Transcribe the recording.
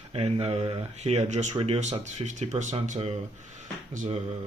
And here I just reduce at 50% the